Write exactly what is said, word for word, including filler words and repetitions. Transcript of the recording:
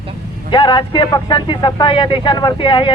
ज्या राजकीय पक्षांची सत्ता या देशांवरती आहे.